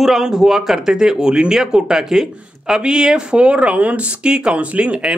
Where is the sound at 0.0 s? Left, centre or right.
Centre.